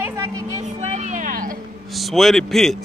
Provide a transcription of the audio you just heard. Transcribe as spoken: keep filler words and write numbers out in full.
I can get sweaty at. Sweaty pits.